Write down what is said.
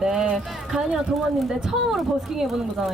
가연이랑 동헌인데 처음으로 버스킹 해보는 거잖아요.